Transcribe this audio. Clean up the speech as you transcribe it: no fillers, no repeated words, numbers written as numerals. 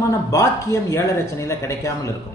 பாக்கியம் ஏழரை சனியில கிடைக்காமல் இருக்கும்.